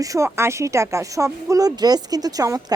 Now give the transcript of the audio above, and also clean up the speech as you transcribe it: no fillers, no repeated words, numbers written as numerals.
280 টাকা। সবগুলো ড্রেস কিন্তু চমৎকার।